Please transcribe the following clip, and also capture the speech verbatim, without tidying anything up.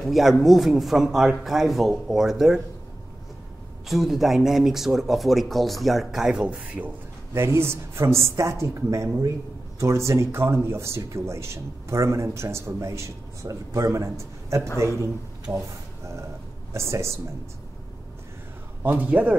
We are moving from archival order to the dynamics of what he calls the archival field. That is, from static memory towards an economy of circulation, permanent transformation, permanent updating of uh, assessment. On the other